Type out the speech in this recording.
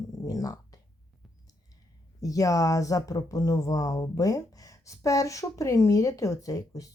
Мінати. Я запропонував би спершу приміряти оцей костюм.